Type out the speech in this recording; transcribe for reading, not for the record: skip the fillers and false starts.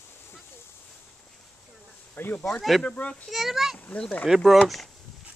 Are you a bartender, Brooks? A little bit. Hey, Brooks.